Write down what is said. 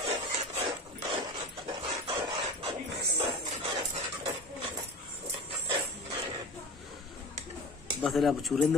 Bas ele abo churen.